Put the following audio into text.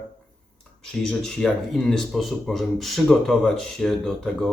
przyjrzeć się, jak w inny sposób możemy przygotować się do tego.